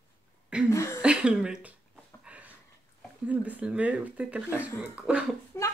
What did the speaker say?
الماكلة، نلبس الماء وتاكل خشمك.